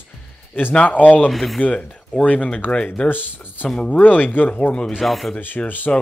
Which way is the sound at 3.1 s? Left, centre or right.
Left.